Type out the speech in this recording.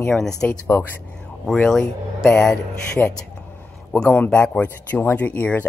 Here in the States, folks. Really bad shit. We're going backwards 200 years.